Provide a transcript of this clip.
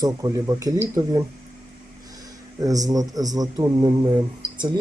Цоколі бакелітові з латунними.